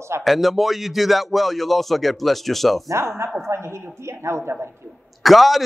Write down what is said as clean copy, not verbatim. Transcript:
And the more you do that well, you'll also get blessed yourself. Na unapofanya hivyo pia nao utabarikiwa. God.